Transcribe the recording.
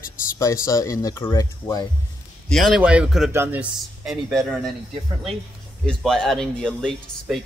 Spacer in the correct way. The only way we could have done this any better and any differently is by adding the Elite